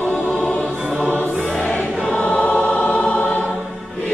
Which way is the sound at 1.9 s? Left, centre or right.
Centre.